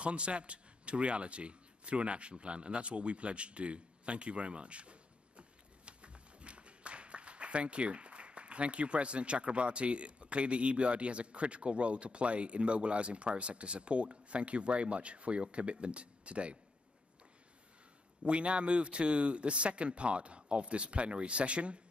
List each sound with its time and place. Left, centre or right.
0.0 s a man's voice: right
18.2 s a man's voice: right